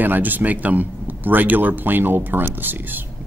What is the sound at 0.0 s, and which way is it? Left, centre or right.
A man's voice, right.